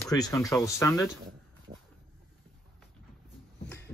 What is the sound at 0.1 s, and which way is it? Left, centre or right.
Speech, centre.